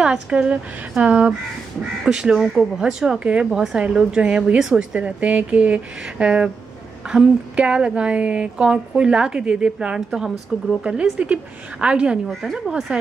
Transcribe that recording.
आजकल कुछ लोगों को बहुत शौक़ है, बहुत सारे लोग जो हैं वो ये सोचते रहते हैं कि हम क्या लगाएं, कौन कोई ला के दे दे प्लांट तो हम उसको ग्रो कर लें, इसलिए कि आइडिया नहीं होता ना। बहुत सारे।